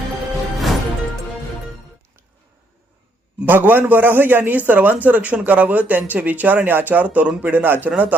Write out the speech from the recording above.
भगवान वराह यांनी सर्वांचं रक्षण करावं, त्यांचे विचार आणि आचार तरुण पिढीनं आचरणात.